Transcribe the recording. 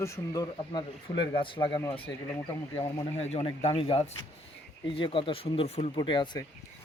সুন্দর আপনার ফুলের গাছ লাগানো আছে, এগুলো মোটামুটি আমার মনে হয় যে অনেক দামি গাছ। এই যে কত সুন্দর ফুল ফুটে আছে।